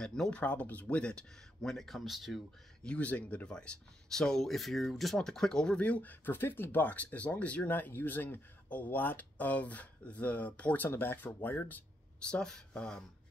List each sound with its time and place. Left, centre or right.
0.0 s speech: centre
0.4 s speech: left; by 2.4 s centre
2.8 s speech: centre
5.8 s speech: left
12.2 s speech: centre